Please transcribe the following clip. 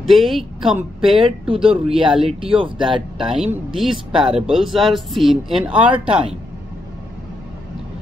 They compared to the reality of that time, these parables are seen in our time.